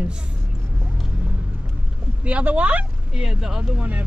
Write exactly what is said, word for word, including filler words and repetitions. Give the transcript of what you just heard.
The other one? Yeah, the other one.